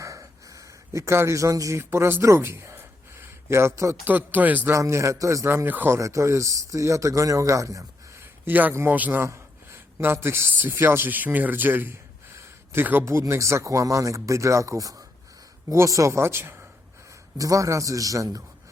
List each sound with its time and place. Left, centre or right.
0.0 s speech: right
4.0 s speech: right
4.7 s speech: right
5.6 s speech: right
5.9 s speech: right
8.4 s speech: right
10.0 s speech: right
12.4 s a sound: right
13.1 s speech: right
17.3 s speech: right